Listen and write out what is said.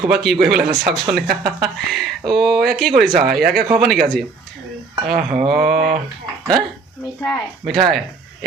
সোপা কি কৰিব লাগিলে চাওকচোন। অ' এয়া কি কৰিছা? ইয়াকে খুৱাবা নেকি আজি? হে? মিঠাই। মিঠাই।